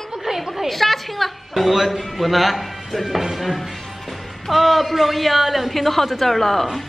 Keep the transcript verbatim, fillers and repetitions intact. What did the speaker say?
不可以，不可以，杀青了。我我拿。哦，不容易啊，两天都耗在这儿了。